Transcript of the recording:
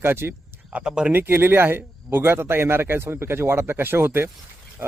पिकाची आता भरणी केलेली आहे. बघूयात आता येणाऱ्या काही दिवसांमध्ये पिकाची वाढ आपल्या कशा होते.